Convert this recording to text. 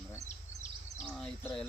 ಅಂದರೆ ಈ ಥರ ಎಲ್ಲ.